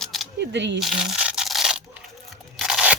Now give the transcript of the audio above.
Під різні.